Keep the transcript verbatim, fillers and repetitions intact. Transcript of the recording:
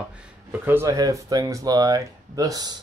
Because I have things like this.